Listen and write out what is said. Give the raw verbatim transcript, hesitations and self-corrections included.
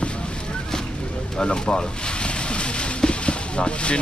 来两百了。若真。